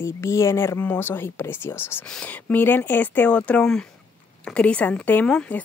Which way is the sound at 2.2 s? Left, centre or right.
Left.